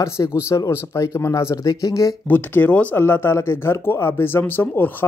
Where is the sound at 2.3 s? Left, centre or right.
Left.